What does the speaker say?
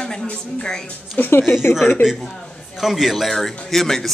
And he's been great. Hey, you heard it, people. Come get Larry. He'll make the